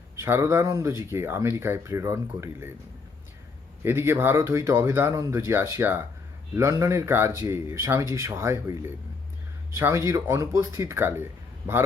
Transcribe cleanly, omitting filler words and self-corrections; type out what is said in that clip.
সারদানন্দজিকে আমেরিকায় প্রেরণ করিলেন। এদিকে ভারত হইতে অভেদানন্দজি আসিয়া লন্ডনের কার্যে স্বামীজি সহায় হইলেন। স্বামীজির অনুপস্থিতকালে ভারত।